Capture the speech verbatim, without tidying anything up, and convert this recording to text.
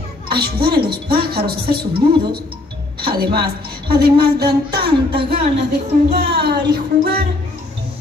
Ayudar a los pájaros a hacer sus nidos. Además, además dan tantas ganas de jugar y jugar.